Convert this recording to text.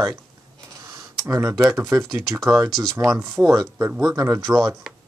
And a deck of 52 cards is 1/4, but we're going to draw